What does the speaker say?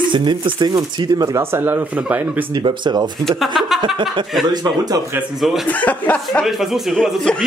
Sie nimmt das Ding und zieht immer die Wassereinladung von den Beinen bis in die Möpse rauf. Dann soll ich mal runterpressen, so. Oder ich versuche sie rüber so zu.